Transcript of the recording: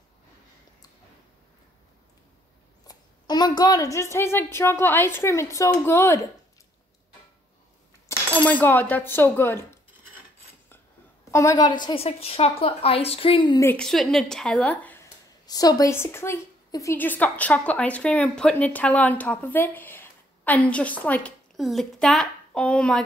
Oh my god, it just tastes like chocolate ice cream. It's so good. Oh my god, that's so good. Oh my god, it tastes like chocolate ice cream mixed with Nutella. So basically, if you just got chocolate ice cream and put Nutella on top of it and just like lick that, oh my